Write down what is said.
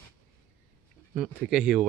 Thì cái hiệu.